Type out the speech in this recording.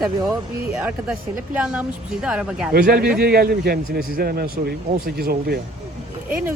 Tabii o bir arkadaşlarıyla planlanmış bir şeydi. Araba geldi. Özel bir hediye geldi mi kendisine sizden, hemen sorayım. 18 oldu ya. En